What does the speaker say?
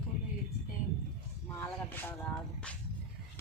పూలు ఇచ్చితే మాల కట్టడం రాదు.